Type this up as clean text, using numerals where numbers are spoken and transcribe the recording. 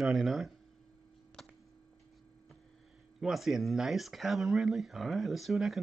99. You want to see a nice Calvin Ridley? All right, let's see what I can